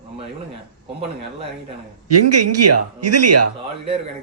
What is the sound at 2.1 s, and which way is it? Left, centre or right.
A man's voice, right.